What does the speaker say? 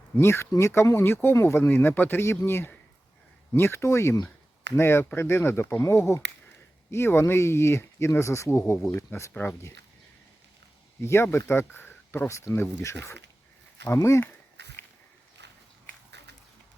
Нікому вони не потрібні, ніхто їм не прийде на допомогу, і вони її і не заслуговують насправді. Я би так просто не вижив. А ми.